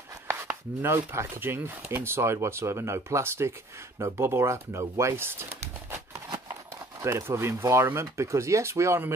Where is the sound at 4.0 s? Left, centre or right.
Right.